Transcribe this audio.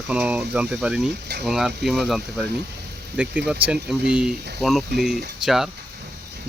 এখনও জানতে পারিনি এবং আরপিএমও জানতে পারিনি। দেখতেই পাচ্ছেন এমভি কর্ণফুলী 4।